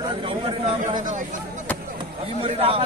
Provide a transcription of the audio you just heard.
ಈ ಮರಿನ.